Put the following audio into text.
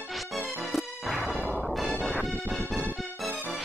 (no speech)